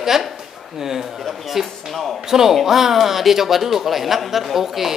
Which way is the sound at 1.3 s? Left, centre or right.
Centre.